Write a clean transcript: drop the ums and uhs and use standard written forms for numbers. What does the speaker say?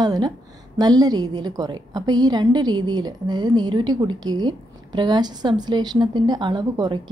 നല്ല രീതിയിൽ കുറയും. അപ്പോൾ ഈ രണ്ട് രീതിയിൽ, അതായത് നീരൂറ്റി കുടിക്കുകയും പ്രകാശ സംശ്ലേഷണത്തിന്റെ അളവ് കുറയ്ക്കുകയും.